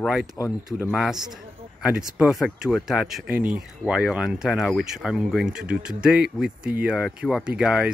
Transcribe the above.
Right onto the mast, and it's perfect to attach any wire antenna, which I'm going to do today with the QRPGuys